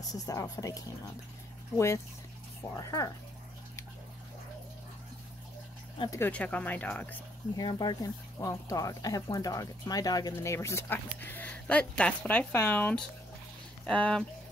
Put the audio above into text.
This is the outfit I came up with for her. I have to go check on my dogs. You hear them barking? Well, dog. I have one dog. It's my dog and the neighbor's dog. But that's what I found.